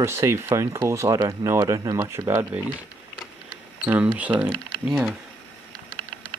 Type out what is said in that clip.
Receive phone calls, I don't know much about these. So yeah.